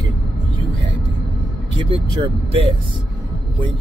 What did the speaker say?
You happy. Give it your best. When